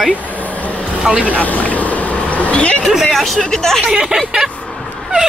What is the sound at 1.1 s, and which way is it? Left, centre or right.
Speech, right.